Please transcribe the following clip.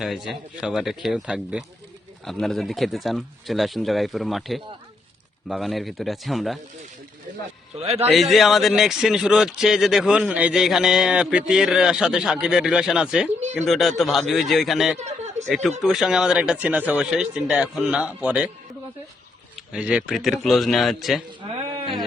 হয়েছে, সবার খেয়েও থাকবে। আপনারা যদি খেতে চান চলে আসুন জগাইপুর মাঠে, বাগানের ভিতরে আছি আমরা। এই যে আমাদের নেক্সট সিন শুরু হচ্ছে। এই যে দেখুন, এই যে এখানে প্রীতির সাথে সাকিবের রিলেশন আছে, কিন্তু ওটা তো ভাবি ওই যে ওইখানে এই টুকটুকের সঙ্গে আমাদের একটা সিন আছে, অবশ্যই সিনটা এখন না পরে। এই যে প্রীতির ক্লোজ নেওয়া হচ্ছে। এই যে।